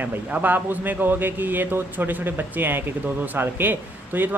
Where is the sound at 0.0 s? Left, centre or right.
Right.